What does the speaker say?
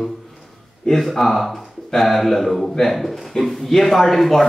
Is a parallelogram. ये part important.